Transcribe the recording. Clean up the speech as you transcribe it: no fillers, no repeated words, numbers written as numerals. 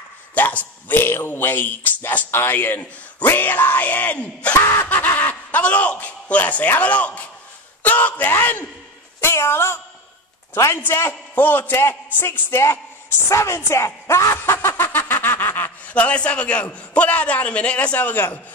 That's real weights. That's iron. Real iron! Have a look. Well, I say, have a look. Look then. Here, look. 20, 40, 60, 70. Now let's have a go. Put that down a minute. Let's have a go.